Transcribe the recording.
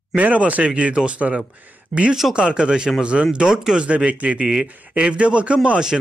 Merhaba sevgili dostlarım. Birçok arkadaşımızın dört gözle beklediği evde bakım maaşının